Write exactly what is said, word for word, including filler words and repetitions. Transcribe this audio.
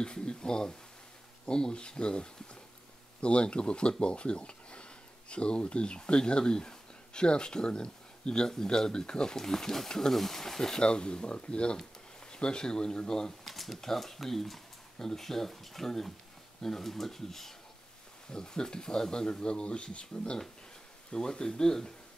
Feet long, almost uh, the length of a football field. So with these big heavy shafts turning, you got you got to be careful. You can't turn them at thousands of R P M, especially when you're going at top speed and the shaft is turning, you know, as much as uh, fifty-five hundred revolutions per minute. So what they did